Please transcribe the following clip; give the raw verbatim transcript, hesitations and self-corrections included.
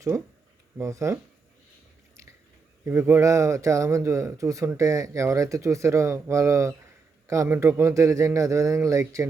బహుశా ఇవి కూడా చాలామంది చూసుంటే ఎవరైతే చూసారో వాళ్ళు కామెంట్ రూపంలో తెలియజేయండి. అదేవిధంగా లైక్ చేయండి.